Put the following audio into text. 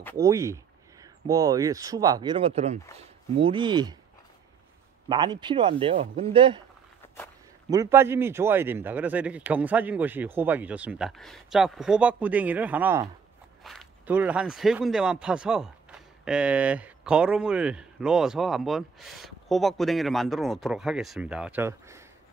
오이, 뭐 수박 이런 것들은 물이 많이 필요한데요. 근데 물 빠짐이 좋아야 됩니다. 그래서 이렇게 경사진 곳이 호박이 좋습니다. 자, 호박 구덩이를 하나, 둘, 한 세 군데만 파서 거름을 넣어서 한번 호박 구덩이를 만들어 놓도록 하겠습니다. 저.